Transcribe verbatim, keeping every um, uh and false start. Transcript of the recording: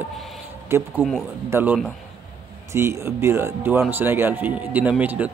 Képp ku mu daloon ci biir diwaanu Sénégal fii dina métti de.